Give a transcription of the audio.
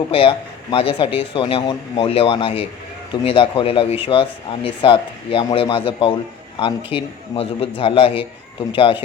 रुपया माझ्यासाठी सोन्याहून मौल्यवान आहे. तुम्ही दाखवलेला विश्वास आणि साथ यामुळे माझं पाऊल आणखीन मजबूत झालं आहे. तुमच्या.